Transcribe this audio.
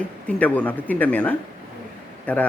তিনটা বোন, আপনি তিনটা মেয়ে না? এরা।